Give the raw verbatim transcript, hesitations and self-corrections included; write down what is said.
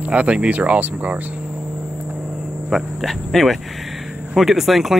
I think these are awesome cars. But yeah, anyway, we'll get this thing clean.